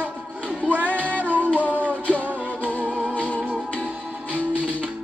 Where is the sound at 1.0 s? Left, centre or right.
Left.